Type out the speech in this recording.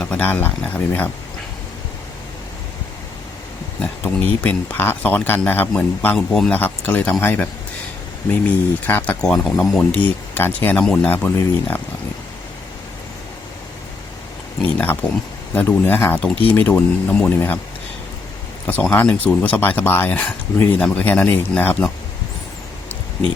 แล้วก็ด้านหลังนะครับเห็นไหมครับ นะตรงนี้เป็นพระซ้อนกันนะครับ เหมือนบางขุนพรหมนะครับ ก็เลยทำให้แบบ ไม่มีคราบตะกอนของน้ำมนต์ที่การแช่น้ำมนต์นะครับบนไม่มีนะครับ นี่นะครับผมแล้วดูเนื้อหาตรงที่ไม่โดนน้ำมนต์เห็นไหมครับ ก็2510ก็สบายๆนะไม่มีนะมันก็แค่นั้นเองนะครับเนาะ นี่